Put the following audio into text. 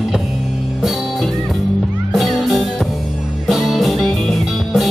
(no speech)